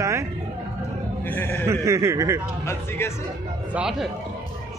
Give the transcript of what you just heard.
80 कैसे? 60 है।